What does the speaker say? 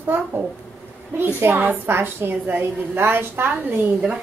Sua roupa. E tem umas faixinhas aí lilás, tá linda.